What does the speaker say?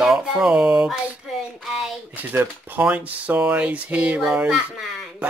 Dart Frogs. Open a. This is a pint-size Heroes Batman.